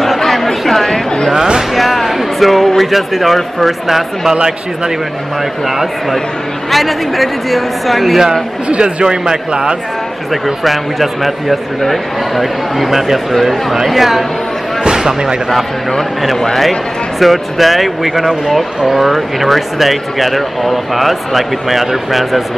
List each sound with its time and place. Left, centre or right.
0.2 s chatter: centre
1.3 s a sound: right
1.8 s a sound: centre
2.8 s speech: centre
6.7 s speech: centre
8.6 s a man's voice: right
10.3 s speech: centre
14.8 s a sound: right
17.2 s speech: centre